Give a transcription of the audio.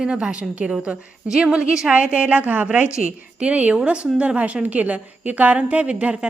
तिनं भाषण केलं होतं. जी मुलगी शाळेत यायला घाबरायची, तिनं एवढं सुंदर भाषण केलं की कारण त्या विद्यार्थ्यांना.